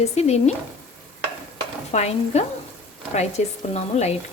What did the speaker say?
చేసి దీన్ని ఫైన్గా ఫ్రై చేసుకున్నాము లైట్.